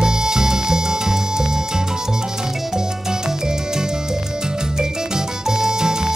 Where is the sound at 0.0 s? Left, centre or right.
Right.